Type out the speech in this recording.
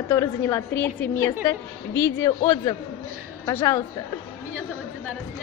Которая заняла третье место. Видеоотзыв. Пожалуйста. Меня зовут Динара.